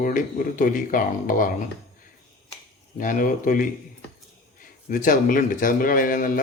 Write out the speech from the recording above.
കൂടി ഒരു തൊലി കാണേണ്ടതാണ്. ഞാൻ തൊലി ഇത് ചതമ്പലുണ്ട്, ചതമ്പൽ കളയുന്നല്ല.